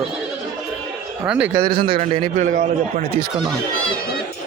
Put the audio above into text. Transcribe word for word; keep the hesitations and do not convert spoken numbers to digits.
రండి కదిరి సంతకి రండి. ఎన్ని పిల్లలు కావాలో చెప్పండి, తీసుకుందాం.